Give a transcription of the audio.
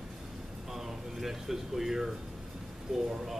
In the next fiscal year for,